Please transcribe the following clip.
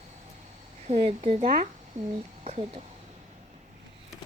Hydra Mikro.